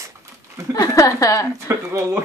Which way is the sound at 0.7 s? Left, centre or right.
Left.